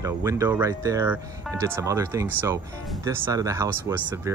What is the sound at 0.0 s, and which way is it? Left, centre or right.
Speech, centre.